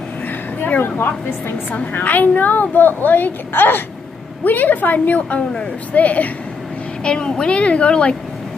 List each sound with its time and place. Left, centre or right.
0.7 s a woman's voice: left; by 8.2 s centre